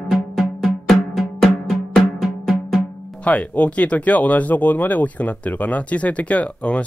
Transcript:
はい。大きい時は同じところまで大きくなってるかな。小さい時は同じ。